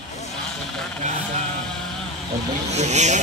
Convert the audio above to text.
Pemimpin.